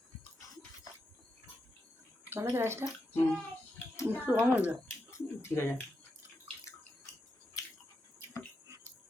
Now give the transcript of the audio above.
ভালো আছে রাইসটা? হুম। একটু কম হয়ে। ঠিক আছে।